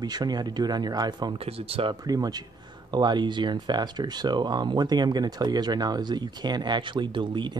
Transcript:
Be showing you how to do it on your iPhone because it's pretty much a lot easier and faster. So one thing I'm going to tell you guys right now is that you can actually delete